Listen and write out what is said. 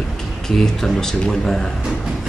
Que esto no se vuelva.